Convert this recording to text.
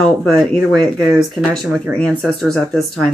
But either way it goes, connection with your ancestors at this time.